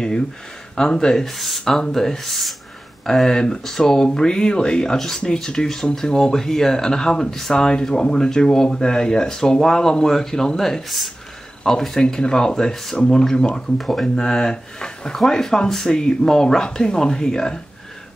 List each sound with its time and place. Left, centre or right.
0.7 s speech: centre
1.6 s speech: centre